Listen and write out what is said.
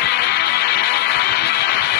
(no speech)